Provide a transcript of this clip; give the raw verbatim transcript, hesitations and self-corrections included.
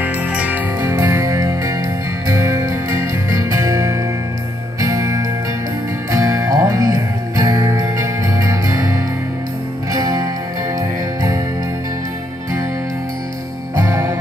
On the earth.